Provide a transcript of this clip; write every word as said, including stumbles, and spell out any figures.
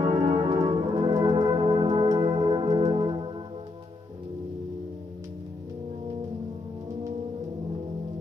(no speech)